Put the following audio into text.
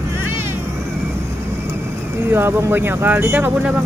Iya, abang banyak kali. Tengok bunda bang.